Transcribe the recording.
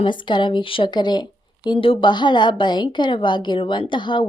ನಮಸ್ಕಾರ ವೀಕ್ಷಕರೇ, ಇಂದು ಬಹಳ ಭಯಂಕರವಾಗಿರುವಂತಹ.